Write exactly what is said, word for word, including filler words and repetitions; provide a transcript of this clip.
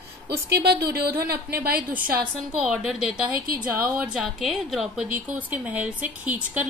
उसके बाद दुर्योधन अपने भाई दुशासन को ऑर्डर देता है कि जाओ और जाके द्रौपदी को उसके महल से खींचकर।